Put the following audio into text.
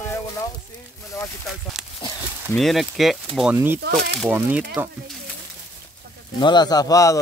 Mire qué bonito, bonito. No la ha zafado.